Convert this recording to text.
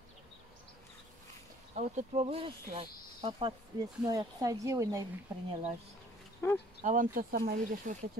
А вот тут выросла, папа весной отсадил и принялась. А вон то самое, видишь, вот эти.